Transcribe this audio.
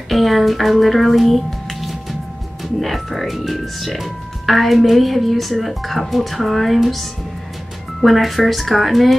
And I literally never used it. I maybe have used it a couple times when I first gotten it.